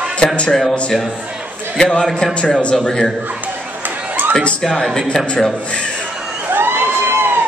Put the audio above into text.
Chemtrails, yeah. You got a lot of chemtrails over here. Big sky, big chemtrail.